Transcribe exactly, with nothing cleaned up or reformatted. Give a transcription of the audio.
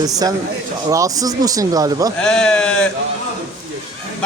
Sen rahatsız mısın galiba? Ee,